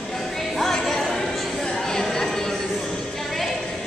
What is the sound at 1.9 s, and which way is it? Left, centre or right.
Chatter, centre.